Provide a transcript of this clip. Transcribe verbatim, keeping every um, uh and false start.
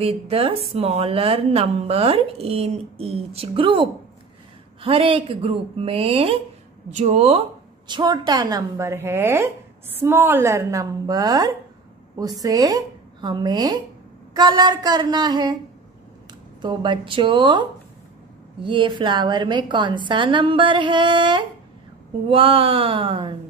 With the smaller number in each group. हर एक group में जो छोटा नंबर है, स्मॉलर नंबर, उसे हमें कलर करना है। तो बच्चों, ये फ्लावर में कौन सा नंबर है? वन।